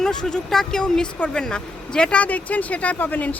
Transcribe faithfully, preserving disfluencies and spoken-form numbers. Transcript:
সুযোগটা কেউ মিস করবেন না, যেটা দেখছেন সেটাই পাবেন।